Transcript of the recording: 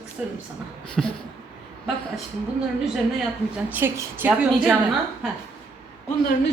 Kısarım sana. Bak aşkım, bunların üzerine yatmayacaksın. Çek. Çekiyorum değil mi? Yatmayacağım lan. Heh. Bunların